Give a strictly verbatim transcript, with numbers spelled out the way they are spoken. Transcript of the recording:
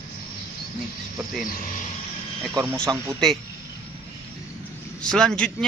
Nih, seperti ini. Ekor musang putih. Selanjutnya.